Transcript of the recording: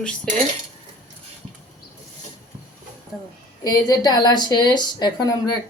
উঠছে। এই যে টালা শেষ, এখন আমরা।